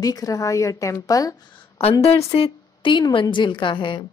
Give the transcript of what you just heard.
दिख रहा यह टेम्पल अंदर से 3 मंजिल का है।